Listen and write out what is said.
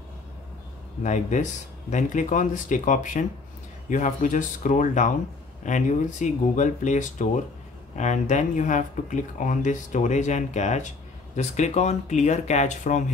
like this. Then click on this tick option. You have to just scroll down and you will see Google Play Store, and then you have to click on this storage and cache. Just click on clear cache from